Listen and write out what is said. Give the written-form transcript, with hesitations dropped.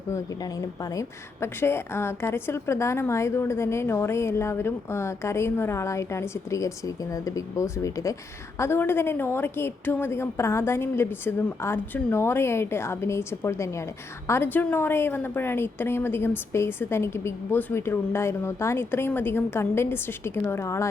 നോക്കിയിട്ടാണെങ്കിലും പറയും. പക്ഷേ കരച്ചിൽ പ്രധാനമായതുകൊണ്ട് തന്നെ നോറയെ എല്ലാവരും കരയുന്ന ഒരാളായിട്ടാണ് ചിത്രീകരിച്ചിരിക്കുന്നത് ബിഗ് ബോസ് വീട്ടിലെ. അതുകൊണ്ട് തന്നെ നോറയ്ക്ക് ഏറ്റവും അധികം പ്രാധാന്യം ലഭിച്ചതും അർജുൻ നോറയായിട്ട് അഭിനയിച്ചപ്പോൾ തന്നെയാണ്. അർജുൻ നോറയായി വന്നപ്പോഴാണ് ഇത്രയും അധികം സ്പേസ് തനിക്ക് ബിഗ് ബോസ് വീട്ടിൽ ഉണ്ടായിരുന്നു, താൻ ഇത്രയും അധികം കണ്ടന്റ് സൃഷ്ടിക്കുന്ന ഒരാളായിരുന്നു.